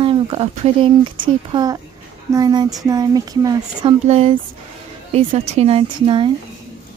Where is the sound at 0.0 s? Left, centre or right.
Right.